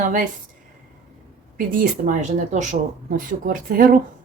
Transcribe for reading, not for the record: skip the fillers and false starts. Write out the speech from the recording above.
На весь під'їзд майже, не то, що на всю квартиру.